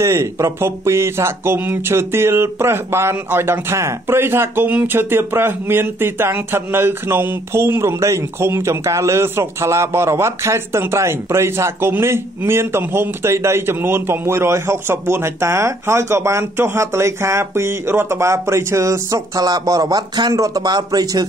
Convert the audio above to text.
ទេ។ ប្រភពពីសហគមន៍ឈើទាលប្រើសបានឲ្យដឹងថា ព្រៃសហគមន៍ឈើទាលប្រើសមានទីតាំងស្ថិតនៅក្នុងភូមិរំដេង ឃុំចំការលើ ស្រុកថាឡាបរិវ៉ាត់ ខេត្តស្ទឹងត្រែង។ ព្រៃសហគមន៍នេះមានទំហំផ្ទៃដីចំនួន664ហិកតា ហើយក៏បានចុះហត្ថលេខាពីរដ្ឋបាលព្រៃឈើស្រុកថាឡាបរិវ៉ាត់ ខណ្ឌរដ្ឋបាលព្រៃឈើ។